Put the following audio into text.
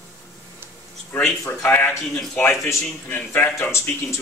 It's great for kayaking and fly fishing, and in fact I'm speaking to